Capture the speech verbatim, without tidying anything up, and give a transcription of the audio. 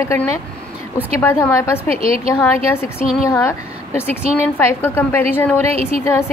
करना है। उसके बाद हमारे पास फिर एट यहाँ आ गया, सिक्सटीन यहाँ, फिर sixteen and five का कंपैरिजन हो रहा है। इसी तरह से।